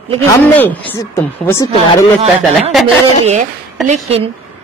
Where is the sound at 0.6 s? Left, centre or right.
Centre.